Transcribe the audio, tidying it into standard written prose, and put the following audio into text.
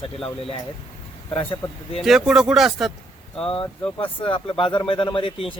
साठी लावलेले आहेत. तर अशा पद्धतीने ते कुठं कुठं असतात? जवळपास आपल्या बाजार मैदानामध्ये 300.